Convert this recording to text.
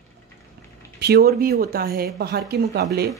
Pure भी होता है बाहर के मुकाबले।